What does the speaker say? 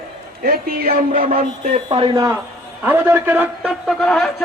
এটি আমরা মানতে পারি না। আমাদেরকে রক্তাক্ত করা হয়েছে।